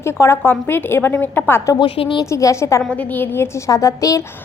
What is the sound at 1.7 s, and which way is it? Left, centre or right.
Speech, left.